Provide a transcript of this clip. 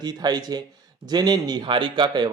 થાય છે, જેને નિહારિકા કહેવાય.